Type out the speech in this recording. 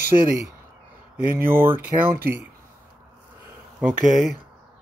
City, in your county. Okay?